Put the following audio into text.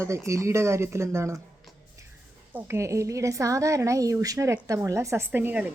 അത് എലിയുടെ കാര്യത്തിൽ എന്താണ്? ഓക്കെ, എലിയുടെ സാധാരണ ഈ ഉഷ്ണരക്തമുള്ള സസ്തനികളിൽ.